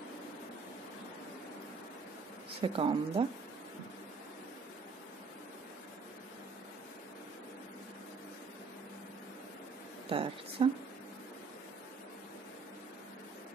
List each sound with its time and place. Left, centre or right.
2.6 s speech: right
10.1 s a sound: right
10.6 s speech: right